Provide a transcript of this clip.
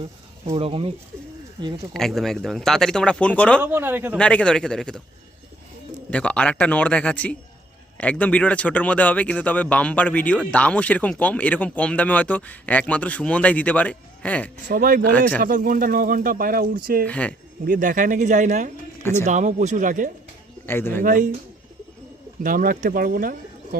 ওরকমই ইয়ে তো করবো। একদম একদম, তাড়াতাড়ি তোমরা ফোন করো। ছেড়ে দেবো না রেখে দেবো? না, রেখে দাও, রেখে দাও, রেখে দাও। দেখো আর একটা নর দেখাচ্ছি। একদম ভিডিওটা ছোটোর মধ্যে হবে কিন্তু, তবে বাম্পার ভিডিও, দামও সেরকম কম, এরকম কম দামে হয়তো একমাত্র সুমনদাই দিতে পারে। হ্যাঁ। সবাই বলে 7-8 ঘন্টা 9 ঘন্টা পায়রা উড়ছে, উড়িয়ে দেখায় নাকি যায় না, কিন্তু দামও প্রচুর রাখে। একদম। ভাই দাম রাখতে পারবো না।